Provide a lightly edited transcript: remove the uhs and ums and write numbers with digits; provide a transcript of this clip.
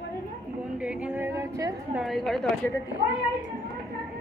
বোন রেডি হয়ে গেছে, দাঁড়া এই ঘরে দরজাটা দিয়ে।